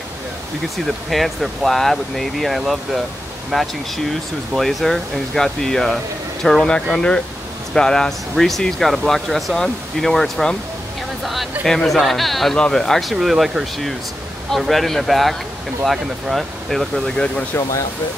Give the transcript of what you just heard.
Yeah. You can see the pants, they're plaid with navy, and I love the matching shoes to his blazer, and he's got the turtleneck under it. It's badass. Reese's got a black dress on. Do you know where it's from? Amazon. Amazon. I love it. I actually really like her shoes. They're red in the back and black in the front. They look really good. You want to show them my outfit?